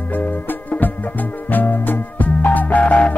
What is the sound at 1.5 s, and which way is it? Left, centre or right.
Music, left.